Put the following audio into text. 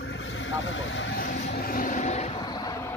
Pa pran kòb.